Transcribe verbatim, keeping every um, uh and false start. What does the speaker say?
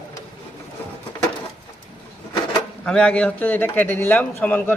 আমি আগে হচ্ছে এটা কেটে নিলাম সমান করে।